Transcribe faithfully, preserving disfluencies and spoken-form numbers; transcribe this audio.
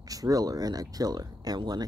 Triller and a killer and wanna.